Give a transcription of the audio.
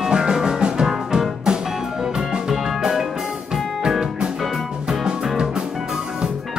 (no speech)